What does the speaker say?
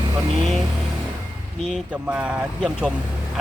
ตอนนี้ นี่จะมาเยี่ยมชม